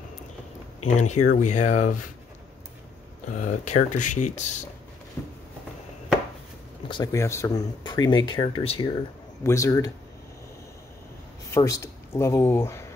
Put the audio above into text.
And here we have character sheets. Looks like we have some pre-made characters here. Wizard, first level.